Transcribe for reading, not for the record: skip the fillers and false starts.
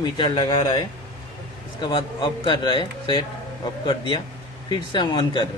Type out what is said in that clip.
Metre लगा रहा है, इसके बाद ऑफ कर रहा है, सेट ऑफ कर दिया, फिर से हम ऑन कर रहे हैं।